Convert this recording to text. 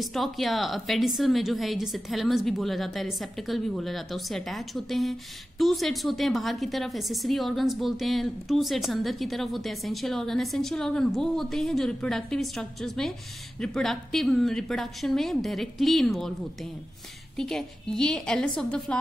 Stock या pedicel में जो है, जिसे थैलेमस भी बोला जाता है, रिसेप्टिकल भी बोला जाता है, उससे अटैच होते हैं। टू सेट्स होते हैं बाहर की तरफ, एसेसरी ऑर्गन्स बोलते हैं। टू सेट्स अंदर की तरफ होते हैं, essential organ. Essential organ वो होते हैं जो रिप्रोडक्टिव स्ट्रक्चर्स में, रिप्रोडक्शन में डायरेक्टली इन्वॉल्व होते हैं, ठीक है। ये LS of the flower.